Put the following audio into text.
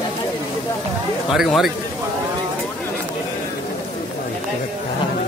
മാറി മാറി.